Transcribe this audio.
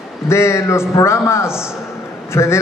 De los programas federales.